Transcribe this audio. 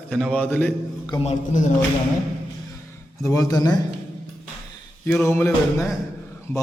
ജനവാതിൽ ഒക്കെ മരത്തിന്റെ ജനവാതിലാണ്. അതുപോലെ തന്നെ ഈ റൂമിൽ വരുന്ന.